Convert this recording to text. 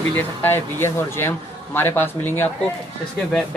भी ले सकता है। VS और जैम हमारे पास मिलेंगे आपको। इसके।